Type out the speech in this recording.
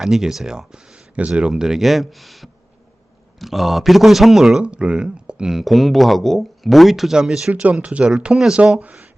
많이 계세요. 그래서 여러분들에게 비트코인 선물을 공부하고 모의 투자 및 실전 투자를 통해서